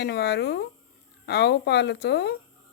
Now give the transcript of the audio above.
వారు ఆవు పాలతో.